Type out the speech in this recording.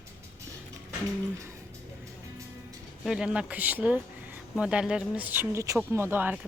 Böyle nakışlı modellerimiz şimdi çok moda arkadaşlar.